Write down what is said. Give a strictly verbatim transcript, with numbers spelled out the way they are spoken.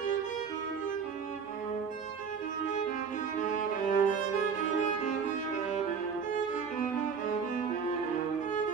(no speech)